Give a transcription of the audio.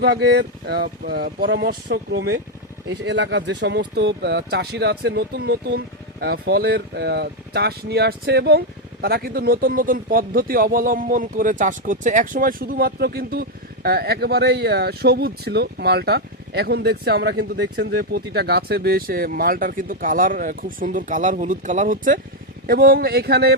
বিভাগের পরামর্শক্রমে এই এলাকার যে সমস্ত চাষিরা আছে নতুন নতুন ফলের চাষ নিয়ে আসছে এবং তারা কিন্তু নতুন নতুন পদ্ধতি অবলম্বন করে চাষ করছে। একসময় শুধুমাত্র কিন্তু একেবারেই সবুজ ছিল মালটা, এখন দেখছি আমরা কিন্তু দেখছেন যে প্রতিটা গাছে বেশ মালটার কিন্তু কালার খুব সুন্দর কালার, হলুদ কালার হচ্ছে। এবং এখানে।